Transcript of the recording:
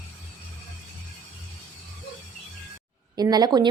ഇന്നലെ കുഞ്ഞ്.